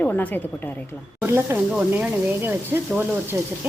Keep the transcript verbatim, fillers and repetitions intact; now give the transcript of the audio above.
ஒன்றா சேர்த்து போட்டு அரைக்கலாம். உருளைக்கிழங்கு ஒன்றே ஒன்று வேக வச்சு தோல் உரிச்சு வச்சுருக்கேன்.